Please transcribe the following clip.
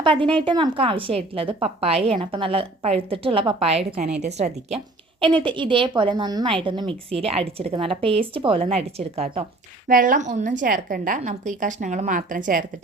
അപ്പോൾ അതിനായിട്ട് നമുക്ക് ആവശ്യമായിട്ടുള്ളത് പപ്പായയാണ്. അപ്പോൾ നല്ല പഴുത്തിട്ടുള്ള പപ്പായ എടുക്കാനായിട്ട് ശ്രദ്ധിക്കുക. എന്നിട്ട് ഇതേപോലെ നന്നായിട്ടൊന്ന് മിക്സിയിൽ അടിച്ചെടുക്കുക. നല്ല പേസ്റ്റ് പോലെ ഒന്ന് അടിച്ചെടുക്കുക കേട്ടോ. വെള്ളം ഒന്നും ചേർക്കണ്ട, നമുക്ക് ഈ കഷ്ണങ്ങൾ മാത്രം ചേർത്തിട്ട്.